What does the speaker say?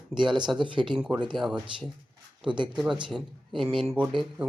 দেওয়ালের সাথে ফিটিং করে দেওয়া হচ্ছে। তো দেখতে পাচ্ছেন এই মেন বোর্ডে।